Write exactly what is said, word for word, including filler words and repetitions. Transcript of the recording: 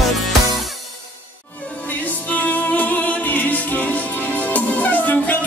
Nici tu, nici tu, știu că.